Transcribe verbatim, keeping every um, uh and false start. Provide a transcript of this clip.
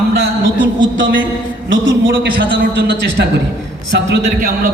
আমরা নতুন উদ্যমে নতুন মোড়কে সাজানোর জন্য চেষ্টা করি। ছাত্রদেরকে আমরা।